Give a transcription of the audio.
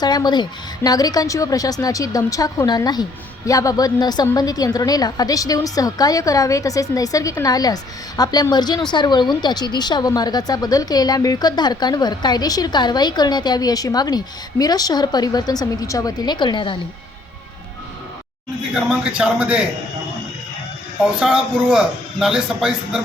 पावसाळ्यामध्ये नागरिकांची व प्रशासनाची दमछाक होणार नाही याबाबत संबंधित यंत्रणेला आदेश देऊन सहकार्य करावे. तसेच नैसर्गिक नाल्यास आपल्या मर्जीनुसार वळवून त्याची दिशा व मार्गाचा बदल केलेल्या मिळकतधारकांवर कायदेशीर कारवाई करण्यात यावी, अशी मागणी मिरज शहर परिवर्तन समितीच्या वतीने करण्यात आली. समिती क्रमांक 4मध्ये पावसाळापूर्व नाले सफाई संदर्भात.